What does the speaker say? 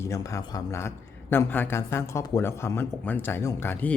นำพาความรักนำพาการสร้างครอบครัวและความมั่นอกมั่นใจเรื่องของการที่